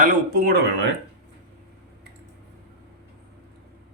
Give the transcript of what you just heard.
നല്ല ഉപ്പും കൂടെ വേണേ.